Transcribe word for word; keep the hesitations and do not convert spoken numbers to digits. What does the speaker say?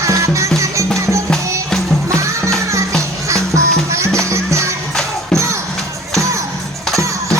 อาบน้ำกันเล่นกันทุกทีมามามาสิขับเปิดมาละกันละกันเออ เออเออ